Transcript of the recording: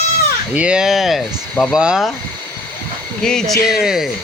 Yes, বাবা। কি છે?